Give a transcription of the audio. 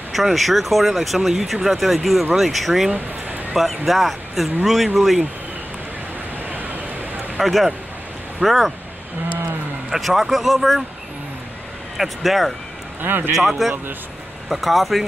Trying to sugarcoat it like some of the YouTubers out there, they do it really extreme, but that is really, really good. Rare. A chocolate lover, it's there. I know the chocolate, love this. The coffee.